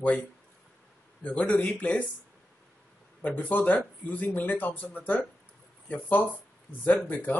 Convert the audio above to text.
Y. We are going to replace, but before that, using Milne-Thomson method, f of z becomes